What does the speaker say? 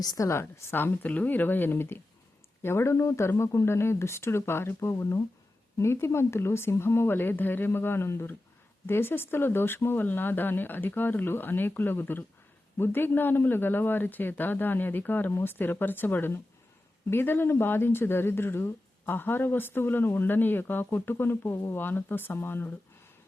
క్రైస్తలాడ్. సామెతలు 28. ఎవడునూ తరుమకుండనే దుష్టుడు పారిపోవును, నీతిమంతులు సింహము వలె ధైర్యముగా నుందురు. దేశస్థుల దోషము వలన దాని అధికారులు అనేకులగుదురు. బుద్ధి జ్ఞానములు గలవారి చేత దాని అధికారము స్థిరపరచబడును. బీదలను బాధించు దరిద్రుడు ఆహార వస్తువులను ఉండనీయక కొట్టుకొని పోవు వానతో సమానుడు.